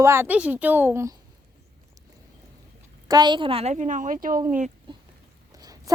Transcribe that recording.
ว่าติสิจูง ไกลขนาดได้พี่น้องไว้จูงนี่